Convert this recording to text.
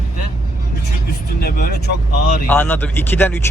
Üçün üstünde böyle çok ağır iniyor. Anladım. 2'den 3'e.